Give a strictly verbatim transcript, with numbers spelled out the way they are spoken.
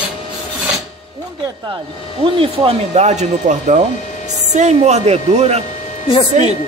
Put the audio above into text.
Um detalhe, uniformidade no cordão, sem mordedura e respingo.